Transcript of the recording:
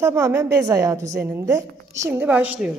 Tamamen bez ayağı düzeninde. Şimdi başlıyoruz.